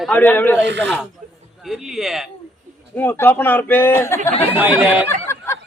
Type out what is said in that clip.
அப்படியே அப்படியே. இருக்கானா? தெரியலையே. உன் தோப்பனா இருப்பே. உண்மையிலே.